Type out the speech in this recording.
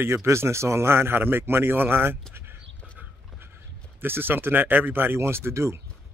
Your business online, how to make money online. This is something that everybody wants to do.